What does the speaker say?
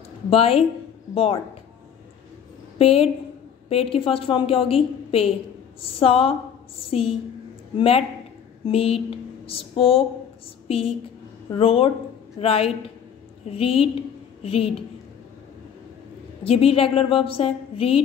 Buy, bought. Paid, paid की first form क्या होगी? Pay. Saw, see, met, meet, spoke, speak, wrote, write, read, read. ये भी regular verbs हैं। Read.